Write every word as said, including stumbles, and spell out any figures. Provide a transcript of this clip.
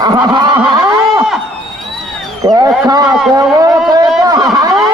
ఆహాహా! కేక, కేవో, కేక, ఆహా!